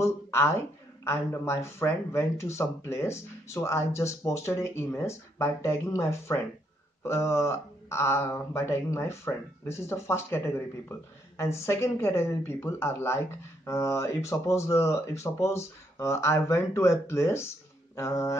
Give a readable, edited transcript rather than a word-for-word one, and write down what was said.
I and my friend went to some place, so I just posted an image by tagging my friend. This is the first category people. And second category people are like, if suppose I went to a place.